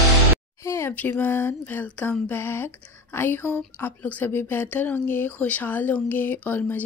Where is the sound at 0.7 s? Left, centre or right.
Left.